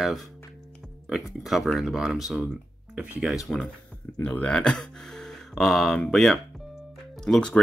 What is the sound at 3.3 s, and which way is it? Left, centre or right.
Speech, centre.